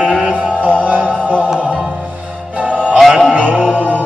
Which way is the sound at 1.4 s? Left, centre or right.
Right.